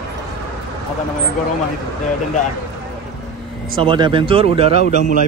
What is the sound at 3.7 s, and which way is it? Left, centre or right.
A man's voice, centre.